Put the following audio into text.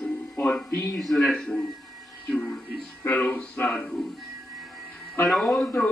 Or these lessons to his fellow sadhus. And although